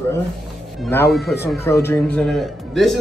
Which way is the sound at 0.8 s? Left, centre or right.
Centre.